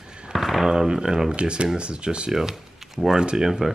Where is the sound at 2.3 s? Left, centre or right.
Centre.